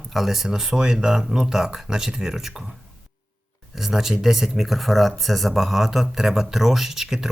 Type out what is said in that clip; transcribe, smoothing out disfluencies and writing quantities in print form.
Але синусоїда, ну так, на четвірочку. Значить, 10 мікрофарад — це забагато, треба трошечки.